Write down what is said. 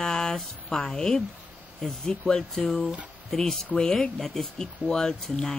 Plus 5 is equal to 3 squared, that is equal to 9.